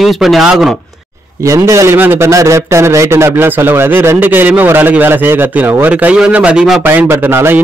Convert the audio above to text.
Use பண்ணி ஆகணும். எந்த வேலையுமே வந்து பார்த்தீங்கன்னா left hand right hand அப்படிலாம் சொல்லக்கூடாது. ரெண்டு கையிலுமே ஓரளவுக்கு வேலை செய்ய கற்றுக்கணும். ஒரு கையை வந்து நம்ம அதிகமாக பயன்படுத்தினாலும்.